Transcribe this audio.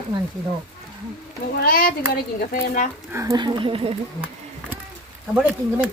นั่นสิโด มึงแล้วจึงได้กินกาแฟแล้ว ก็บ่ได้กินก็ไม่